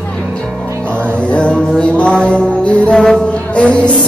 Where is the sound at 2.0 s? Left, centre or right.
Left.